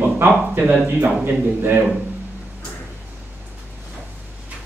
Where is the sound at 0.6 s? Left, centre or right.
Right.